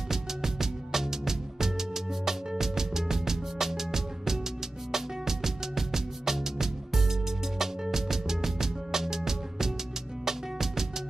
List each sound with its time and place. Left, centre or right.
0.1 s music: centre